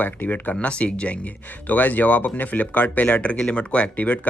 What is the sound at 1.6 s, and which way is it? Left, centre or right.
Speech, left.